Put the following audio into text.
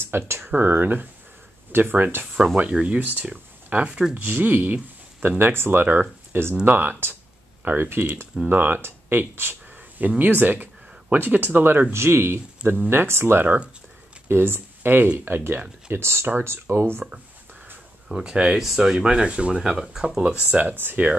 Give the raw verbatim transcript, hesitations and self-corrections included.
A turn different from what you're used to. After G, the next letter is not, I repeat, not H. In music, once you get to the letter G, the next letter is A again. It starts over. Okay, so you might actually want to have a couple of sets here.